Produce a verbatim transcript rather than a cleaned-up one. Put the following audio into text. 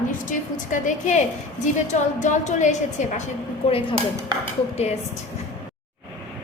নিশ্চয়ই ফুচকা দেখে জিভে চল জল চলে এসেছে, বাসায় করে খাবেন, খুব টেস্ট।